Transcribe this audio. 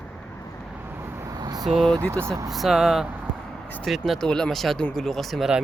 So dito sa street na to wala masyadong gulo kasi marami.